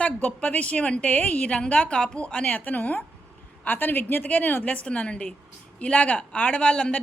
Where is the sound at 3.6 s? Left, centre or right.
Left.